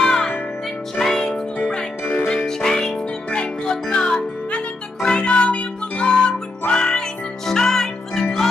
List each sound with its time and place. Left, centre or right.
0.0 s music: centre